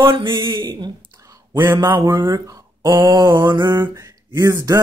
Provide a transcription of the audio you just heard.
Me when my work on earth is done.